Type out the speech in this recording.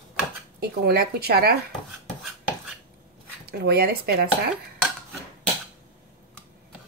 Y con una cuchara lo voy a despedazar.